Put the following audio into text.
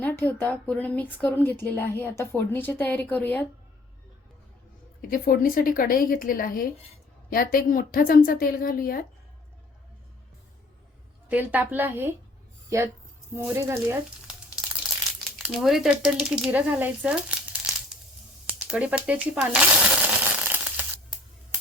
न ठेवता पूर्ण मिक्स करून घेतलेलं आहे. आता फोडणीची तयारी करूयात. इथे फोडणीसाठी कढई घेतलेला आहे. यात एक मोठा चमचा तेल घालूयात. तेल तापलं आहे, यात मोहरी घालूयात. मोहरी तडतडली की जिरं घालायचं, कढीपत्त्याची पानं.